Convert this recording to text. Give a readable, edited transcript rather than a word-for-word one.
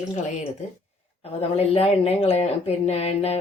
കളയരുത്. അപ്പോൾ നമ്മളെല്ലാ എണ്ണയും പിന്നെ എണ്ണ.